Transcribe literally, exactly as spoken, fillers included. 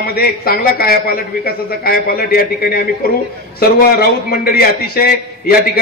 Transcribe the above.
मध्ये एक चांगला कायापालट, विकासाचा कायापालट या ठिकाणी आम्ही करू. सर्व राऊत मंडळी अतिशय या ठिकाणी.